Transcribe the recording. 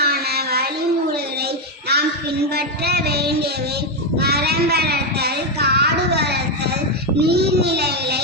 வழிமுறைகளை நாம் பின்பற்ற வேண்டியவை மரம் வளர்த்தல், காடு வளர்த்தல், நீர்நிலைகளை.